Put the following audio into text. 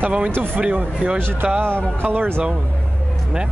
Tava muito frio e hoje tá um calorzão, né?